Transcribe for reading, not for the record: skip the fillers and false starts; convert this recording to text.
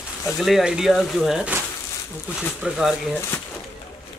अगले आइडियाज़ जो हैं वो कुछ इस प्रकार के हैं।